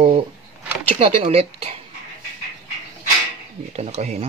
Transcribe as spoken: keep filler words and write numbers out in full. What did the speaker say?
Check natin ulit. Dito nakahina.